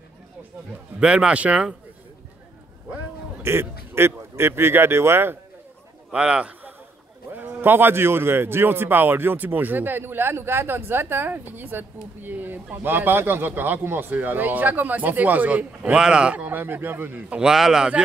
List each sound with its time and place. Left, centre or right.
0.9 s speech: centre
3.4 s a man's voice: right
6.1 s a man's voice: centre
17.3 s speech: centre